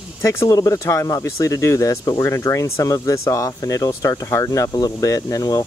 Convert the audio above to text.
It takes a little bit of time, obviously, to do this, but we're going to drain some of this off and it'll start to harden up a little bit, and then we'll